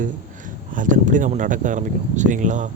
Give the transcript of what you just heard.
அதன்படி நம்ம நடக்க ஆரம்பிக்கணும். சரிங்களா?